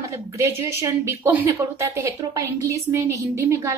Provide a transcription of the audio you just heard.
मतलब graduation BCom में करूँ था, ते हेतरो पा इंग्लिश में ने हिंदी में।